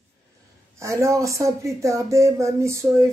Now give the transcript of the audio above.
Alors, sans plus tarder, Mamiso.